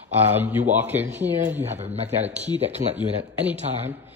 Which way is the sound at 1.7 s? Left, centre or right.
Right.